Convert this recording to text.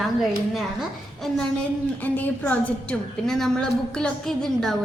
കഴിയുന്നതാണ്. എന്താണ് എന്തെങ്കിലും പ്രോജക്റ്റും പിന്നെ നമ്മളെ ബുക്കിലൊക്കെ ഇതുണ്ടാവും.